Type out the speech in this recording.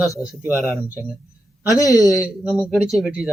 சுற்றி வர ஆரம்பிச்சாங்க. அது நமக்கு கிடைச்ச வெற்றி தான்.